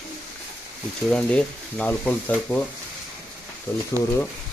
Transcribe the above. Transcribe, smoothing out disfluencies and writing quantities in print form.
ఇది చూడండి, నాలుగు తలుపు తొలిసూరు.